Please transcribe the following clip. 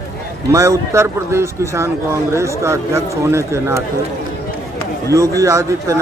मैं उत्तर प्रदेश किसान कांग्रेस का अध्यक्ष होने के नाते योगी आदित्यनाथ।